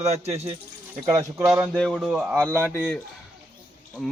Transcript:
వచ్చేసి ఇక్కడ శుక్రవారం దేవుడు అలాంటి.